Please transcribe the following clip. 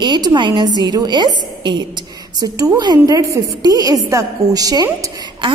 8 minus 0 is 8. So 250 is the quotient.